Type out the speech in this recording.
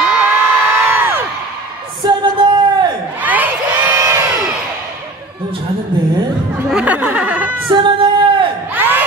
Say my name! 너무 자는데? Say my name!